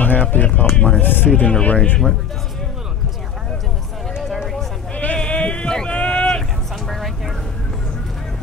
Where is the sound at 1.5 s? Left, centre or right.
Left.